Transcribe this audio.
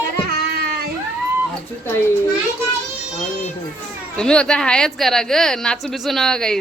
तुम्ही होता हायच करा ग, नाचू बिचू नका काही.